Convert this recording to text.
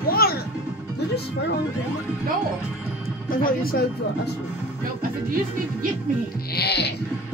Water. Did you swear on camera? No. I thought you said the S word. Nope. I said you just need to get me.